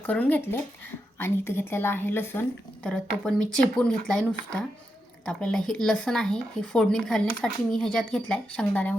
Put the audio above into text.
करून घेतले आणि इथं घेतलेला आहे लसूण, तर तो पण मी चेपून घेतला आहे नुसता. तर आपल्याला हे लसूण आहे, हे फोडणीत घालण्यासाठी मी ह्याच्यात घेतला आहे शेंगदाण्यामध्ये.